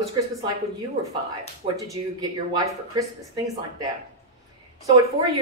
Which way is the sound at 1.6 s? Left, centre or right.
Centre.